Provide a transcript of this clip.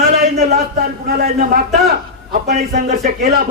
कुणालाही न लाजता आणि कुणालाही न मागता आपण संघर्ष केला.